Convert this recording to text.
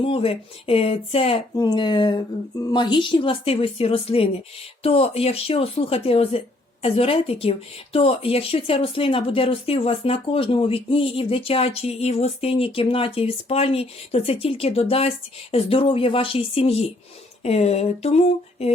Мови, це магічні властивості рослини, то якщо слухати езотериків, то якщо ця рослина буде рости у вас на кожному вікні, і в дитячій, і в гостинній кімнаті, і в спальні, то це тільки додасть здоров'я вашій сім'ї. Тому